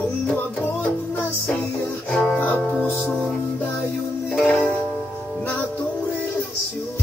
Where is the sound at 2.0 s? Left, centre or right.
Centre.